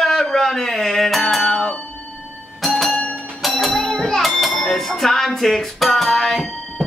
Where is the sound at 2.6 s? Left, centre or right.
Centre.